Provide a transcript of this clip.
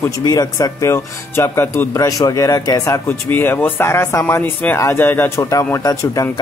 कुछ भी रख सकते हो, जो आपका टूथब्रश वगैरह कैसा कुछ भी है वो सारा सामान इसमें आ जाएगा, छोटा मोटा छुटंका।